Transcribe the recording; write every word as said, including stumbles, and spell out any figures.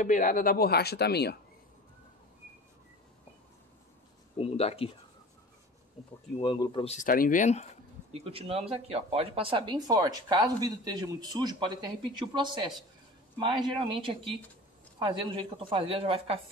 A beirada da borracha também, ó. Vou mudar aqui um pouquinho o ângulo para vocês estarem vendo. E continuamos aqui, ó. Pode passar bem forte. Caso o vidro esteja muito sujo, pode até repetir o processo. Mas geralmente aqui, fazendo do jeito que eu tô fazendo, já vai ficar